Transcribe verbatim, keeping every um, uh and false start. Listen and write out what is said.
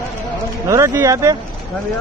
Nora जी यहाँ पे।